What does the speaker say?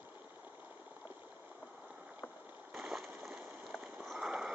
(no speech)